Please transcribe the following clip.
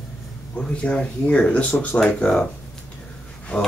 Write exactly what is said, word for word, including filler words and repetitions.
What do we got here? This looks like a, a